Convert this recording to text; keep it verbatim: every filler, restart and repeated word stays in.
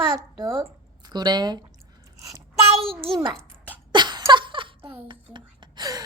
맛도 그래. 딸기 맛. 딸기 맛.